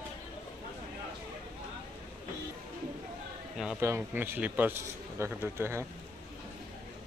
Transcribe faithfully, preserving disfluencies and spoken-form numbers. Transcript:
यहाँ पे हम अपने स्लीपर्स रख देते हैं।